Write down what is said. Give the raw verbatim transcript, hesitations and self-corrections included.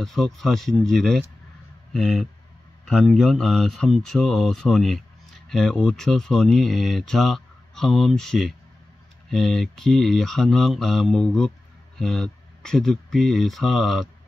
석 사신질의 단견 삼처 선의 오처 선의 자 황엄씨 기 한황 모급 최득비 사.